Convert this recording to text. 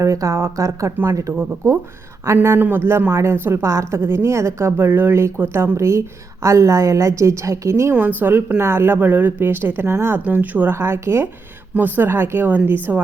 ಬೇಕು ಆ ಆಕಾರ ಕಟ್ ಮಾಡಿ ಇಟ್ಕೋಬೇಕು. ಅನ್ನನ ಮೊದಲು ಮಾಡಿ ಒಂದು ಸ್ವಲ್ಪ ಆರು ತೆಗ್ದೀನಿ. ಅದಕ್ಕೆ ಬೆಳ್ಳುಳ್ಳಿ, ಕೊತ್ತಂಬರಿ, ಅಲ್ಲ ಎಲ್ಲ ಜಜ್ಜಿ ಹಾಕೀನಿ. ಒಂದು ಸ್ವಲ್ಪ ನಾ ಅಲ್ಲ ಬೆಳ್ಳುಳ್ಳಿ ಪೇಸ್ಟ್ ಐತೆ, ನಾನು ಅದನ್ನೊಂದು ಚೂರು ಹಾಕಿ ಮೊಸರು ಹಾಕಿ ಒಂದು ದಿವಸ.